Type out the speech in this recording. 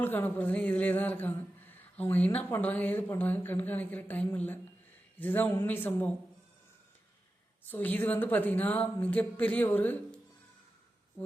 ஸ்கூலுக்கு அனுப்புறதுலையும் இதிலே தான் இருக்காங்க. அவங்க என்ன பண்ணுறாங்க, ஏது பண்ணுறாங்க கண்காணிக்கிற டைம் இல்லை. இதுதான் உண்மை சம்பவம். ஸோ இது வந்து பார்த்திங்கன்னா மிகப்பெரிய ஒரு